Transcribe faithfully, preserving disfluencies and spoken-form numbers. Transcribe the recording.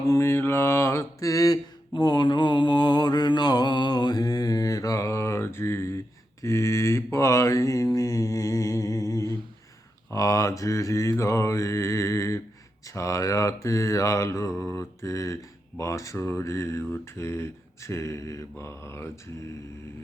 মিলাতে মন মোর নহে রাজি, কি পাইনি। আজ হৃদয়ের ছায়াতে আলোতে বাঁশরি উঠেছে বাজি।